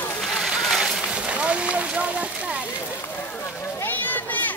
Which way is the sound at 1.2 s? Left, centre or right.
Right.